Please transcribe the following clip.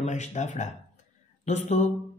મહેશ દાફડા. દોસ્તો.